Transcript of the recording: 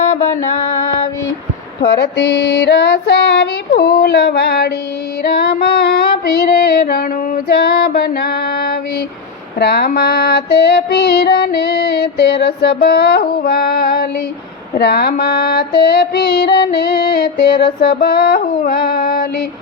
બનાવી. ફરતી રસાવી ફૂલવાડી, રામા પીરે રણુજા બનાવી. રામા તે પીરને તેરસ બહુવાલી, રામા તે પીરને તેરસ બહુવાલી.